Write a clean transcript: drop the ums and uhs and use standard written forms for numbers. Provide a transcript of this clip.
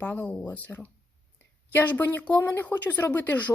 Впала у озеро. Я ж бо нікому не хочу зробити.